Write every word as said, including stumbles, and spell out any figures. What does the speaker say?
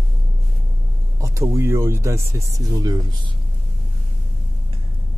Ata uyuyor, o yüzden sessiz oluyoruz.